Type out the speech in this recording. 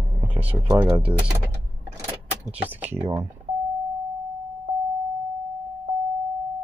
Okay, so we probably got to do this with just the key on.